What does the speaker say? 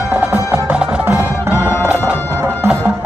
(no speech)